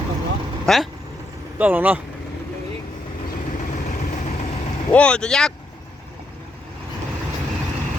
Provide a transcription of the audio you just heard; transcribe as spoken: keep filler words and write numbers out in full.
ฮะ ต้องหรอกเนาะ โอ้ยจะยาก